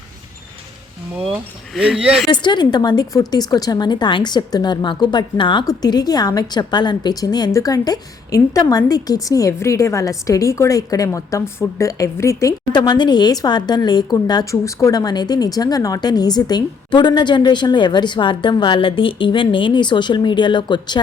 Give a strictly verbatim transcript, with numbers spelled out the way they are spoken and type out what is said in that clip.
మో ఏ ఏ సిస్టర్ ఇంతమందికి food తీసుకొచ్చామని thanks చెప్తున్నారు మాకు. బట్ నాకు తిరిగి ఆమెకు చెప్పాలనిపించింది, ఎందుకంటే ఇంతమంది కిడ్స్ని ఎవ్రీడే, వాళ్ళ స్టడీ కూడా ఇక్కడే, మొత్తం ఫుడ్, ఎవ్రీథింగ్, ఇంతమందిని ఏ స్వార్థం లేకుండా చూసుకోవడం అనేది నిజంగా not an easy thing. ఇప్పుడున్న జనరేషన్లో ఎవరి స్వార్థం వాళ్ళది. ఈవెన్ నేను ఈ సోషల్ మీడియాలోకి వచ్చా.